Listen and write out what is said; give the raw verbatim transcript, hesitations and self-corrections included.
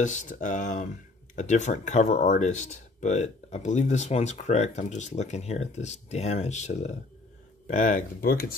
Um, a different cover artist, but I believe this one's correct. I'm just looking here at this damage to the bag. The book itself.